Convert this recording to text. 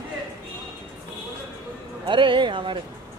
अरे हमारे।